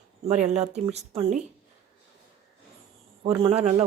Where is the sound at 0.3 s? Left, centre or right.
Right.